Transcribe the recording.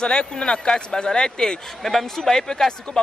Bazalaki kuna na kati, bazalaki te, mais bamisusu baye mpe kaka sikoyo.